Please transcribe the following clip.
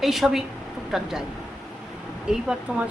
এইসবই টুকটাক যায়। এইবার তোমার।